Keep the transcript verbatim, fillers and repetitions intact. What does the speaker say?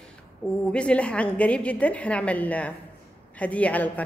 وبإذن الله عن قريب جدا حنعمل هدية على القناة.